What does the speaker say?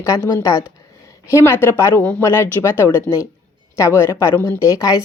श्रीकांत म्हणतात, हे मात्र पारू मला अजिबात आवडत नाही. त्यावर पारू म्हणते, काय?